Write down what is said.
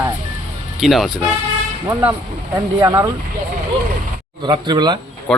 কি নাম আছে তোমার? মোর নাম MD Anarul. রাত্রিবেলা।